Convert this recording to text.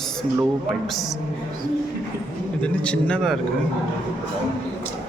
Blue pipes. இது என்ன சின்னதாக இருக்குது?